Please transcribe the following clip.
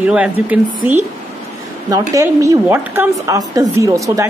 As you can see. Now tell me what comes after 0 so that